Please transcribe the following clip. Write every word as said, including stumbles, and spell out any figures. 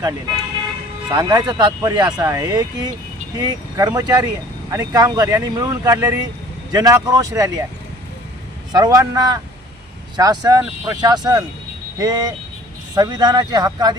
काढलेलं आहे. सांगायचं तात्पर्य असं आहे की ही कर्मचारी आणि कामगार यांनी मिळून काढलेली जनाक्रोश रॅली आहे. सर्वांना शासन, प्रशासन हे संविधानाचे हक्क.